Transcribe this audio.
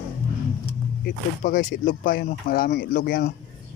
Itlog pa guys, itlog pa yun oh. Maraming itlog yan oh.